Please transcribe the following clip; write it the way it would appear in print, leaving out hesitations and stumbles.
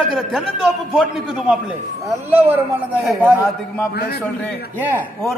இருக்கிற தென்னந்தோப்பு போட்டு நிக்குது மாப்பிள்ளை. நல்ல வருமானம் தான். அதுக்கு மாப்பிள்ளை சொல்றேன். ஏன்? ஒரு